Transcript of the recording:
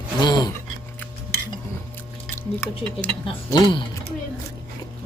Hindi ko chicken na.